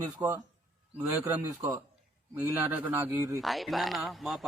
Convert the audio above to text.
తీసుకో, నువ్వు ఎకరం తీసుకో, మిగిలిన అరెకరం నాకు ఇర్రి. మా.